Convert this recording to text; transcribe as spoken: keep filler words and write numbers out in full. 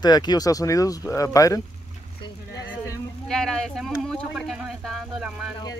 Aquí en Estados Unidos, uh, Biden. Sí. Le agradecemos mucho porque nos está dando la mano.